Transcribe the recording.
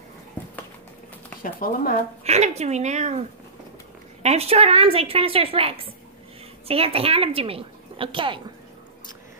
Shuffle them up. Hand them to me now. I have short arms like Tyrannosaurus Rex. So you have to hand them to me. Okay.